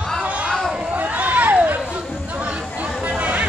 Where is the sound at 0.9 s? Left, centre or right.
Right.